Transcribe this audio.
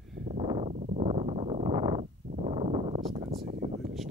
Das Ganze hier.